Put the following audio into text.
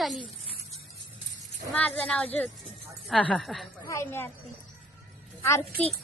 माझं नाव ज्योती. आहा. हाय, मी आरती. आरती.